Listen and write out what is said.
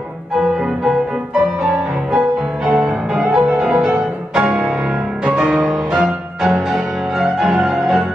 (no speech)